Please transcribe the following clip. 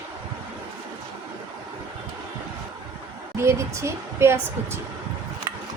দিয়ে দিচ্ছি পেঁয়াজ কুচি।